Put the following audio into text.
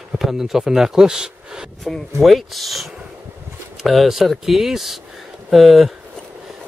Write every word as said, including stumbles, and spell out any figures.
A pendant off a necklace. From weights, a uh, set of keys, uh,